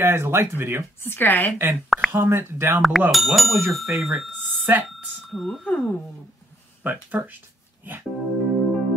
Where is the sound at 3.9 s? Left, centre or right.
Right.